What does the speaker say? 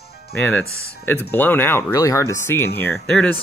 Man, it's blown out. Really hard to see in here. There it is.